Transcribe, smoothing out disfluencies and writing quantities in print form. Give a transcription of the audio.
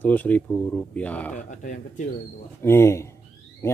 Rp100.000. Ada yang kecil itu, Pak. Nih, ini.